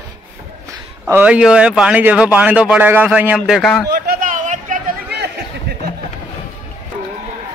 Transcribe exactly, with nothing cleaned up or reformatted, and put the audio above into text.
और यो है पानी जैसे पानी तो पड़ेगा सही। अब देखा।